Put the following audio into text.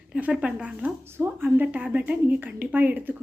Refer பண்ணுறாங்களா? So அந்த டேப்லெட்டை நீங்கள் கண்டிப்பாக எடுத்துக்கோங்க.